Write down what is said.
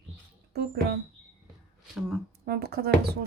Bu qram. Tamam. Ama bu kadar nasıl.